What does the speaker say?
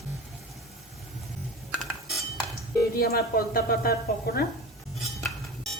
তৈরি আমার পলতা পাতার পকোড়া।